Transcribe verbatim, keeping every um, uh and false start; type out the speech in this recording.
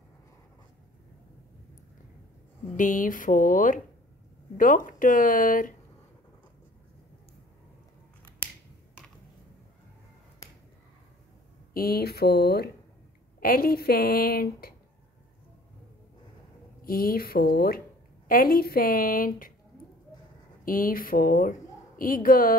D for doctor. E for elephant. E for elephant. E for eagle.